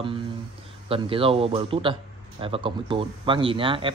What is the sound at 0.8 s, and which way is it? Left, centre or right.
Speech, centre.